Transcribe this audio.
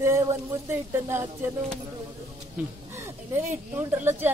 ಒಂದ್ ಮುದ್ದೆ ಹಿಟ್ಟು 4 ಜನ ಉಂಟು. ಇಟ್ಟು ಉಂಟ್ರಲ್ಲ.